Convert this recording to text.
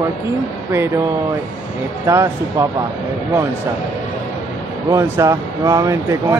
Joaquín, pero está su papá, Gonza. Gonza, nuevamente, ¿cómo